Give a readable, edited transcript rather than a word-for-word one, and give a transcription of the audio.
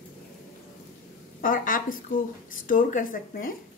और आप इसको स्टोर कर सकते हैं।